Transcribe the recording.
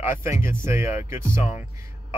I think it's a good song.